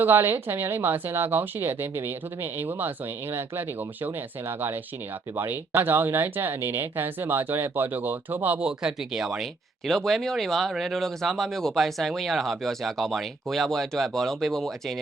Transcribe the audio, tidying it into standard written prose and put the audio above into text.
ကလည်းချန်ပီယံလိမှာအစင်လာကောင်းရှိတဲ့အသင်းဖြစ်ပြီးအထူးသဖြင့်အိမ်ကွင်းမှာဆိုရင်အင်္ဂလန်ကလပ်တွေကိုမရှုံးတဲ့အစင်လာကလည်းရှိနေတာဖြစ်ပါတယ်။ဒါကြောင့် United အနေနဲ့ခံစစ်မှာကြောတဲ့ပေါ်တိုကိုထိုးဖောက်ဖို့အခက်တွေ့ခဲ့ရပါတယ်။ဒီလိုပွဲမျိုးတွေမှာရိုနယ်ဒိုလိုကစားသမားမျိုးကိုပိုင်ဆိုင်ခွင့်ရတာဟာပျော်စရာကောင်းပါတယ်။ဂိုးရပွဲအတွက်ဘောလုံးပေးပို့မှုအကြိမ်